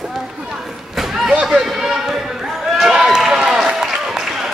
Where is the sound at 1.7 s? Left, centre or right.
Centre.